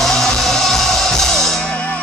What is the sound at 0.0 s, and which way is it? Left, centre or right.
Music, centre.